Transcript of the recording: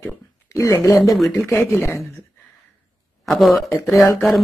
ഇല്ലെങ്കിൽ എന്റെ വീട്ടിൽ കയറ്റില്ല എന്നത്. അപ്പോ എത്ര ആൾക്കാർ.